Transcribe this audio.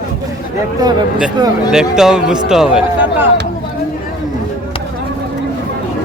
দেখতে হবে, বুঝতে হবে। দেখতে হবে, বুঝতে হবে।